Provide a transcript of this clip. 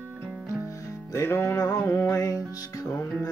They don't always come.